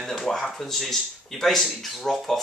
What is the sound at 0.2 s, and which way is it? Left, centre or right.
Speech, centre.